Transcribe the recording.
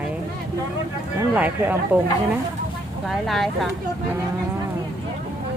น้ำไหลคืออำปงใช่ไหม หลายลายค่ะ อ๋อ